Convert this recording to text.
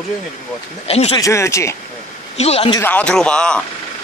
조용해진 것 같은데? 엔진 소리 조용해졌지? 이거 엔진 나와 들어봐.